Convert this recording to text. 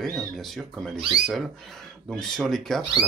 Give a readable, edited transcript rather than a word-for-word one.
Hein, bien sûr, comme elle était seule. Donc sur les quatre, la